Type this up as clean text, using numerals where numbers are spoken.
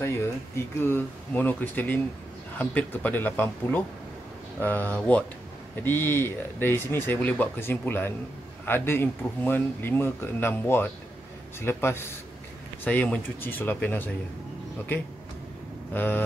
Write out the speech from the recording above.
Saya 3 monocrystalline hampir kepada 80 watt. Jadi dari sini saya boleh buat kesimpulan ada improvement 5 ke 6 watt selepas saya mencuci solar panel saya. Okey.